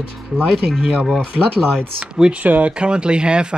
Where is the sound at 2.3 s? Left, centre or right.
Right.